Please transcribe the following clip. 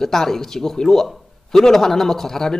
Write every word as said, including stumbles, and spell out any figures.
个大的一个结构回落，回落的话呢，那么考察它的。